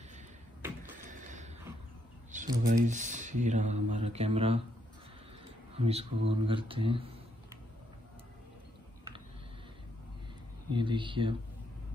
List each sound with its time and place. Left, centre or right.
1.1 s a sound: centre
2.3 s speech: right
5.8 s speech: centre
10.7 s speech: centre